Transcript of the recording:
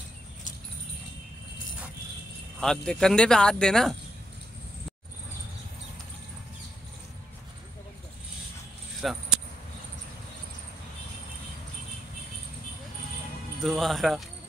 हाथ दे, कंधे पे हाथ देना। दोबारा।